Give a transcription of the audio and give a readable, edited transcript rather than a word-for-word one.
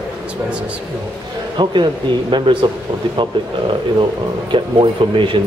sponsors. How can the members of the public, get more information?